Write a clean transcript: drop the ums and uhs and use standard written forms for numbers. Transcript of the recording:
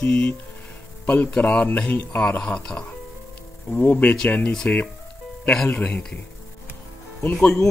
ही पल करार नहीं आ रहा था। वो बेचैनी से टहल रही थी। उनको यूं।